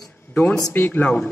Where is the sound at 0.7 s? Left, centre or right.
Left.